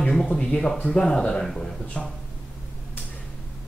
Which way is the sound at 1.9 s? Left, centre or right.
Left.